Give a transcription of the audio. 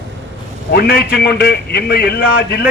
ഉന്നയിച്ചും കൊണ്ട് ഇന്ന് എല്ലാ ജില്ല.